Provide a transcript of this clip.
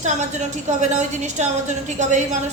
আমার জন্য ঠিক হবে না, ওই জিনিসটা আমার জন্য ঠিক হবে, এই মানুষ।